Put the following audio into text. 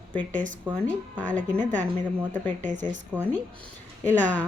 పెట్టేసుకొని పాల గిన్నె దాని మీద మూత పెట్టేసేసుకొని ఇలా.